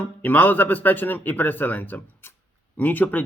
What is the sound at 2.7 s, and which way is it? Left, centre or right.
Speech, left.